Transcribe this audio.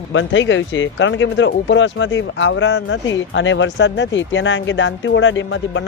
બંધ થઈ ગયું છે, કારણ કે મિત્રો, ઉપરવાસમાંથી આવરા નથી અને વરસાદ નથી. તેના અંગે દાંતીવાડા ડેમમાંથી.